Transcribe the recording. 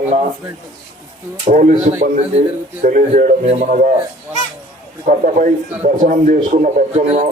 Police సిబ్బందికి తెలియజేయడం ఏమనగా, కట్టపై దర్శనం చేసుకున్న భక్తులను.